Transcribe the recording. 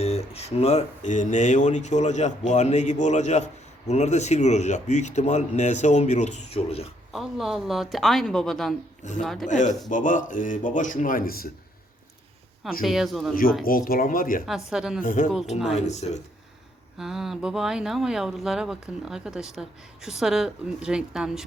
Şunlar NY12 olacak. Bu anne gibi olacak. Bunlar da silver olacak. Büyük ihtimal NS 1133 olacak. Allah Allah. Aynı babadan bunlar değil mi? Evet, baba şunun aynısı. Ha, beyaz olanın aynısı. Yok, gold olan var ya. Ha, sarının gold'un Onun aynısı, evet. Ha, baba aynı ama yavrulara bakın arkadaşlar. Şu sarı renklenmiş.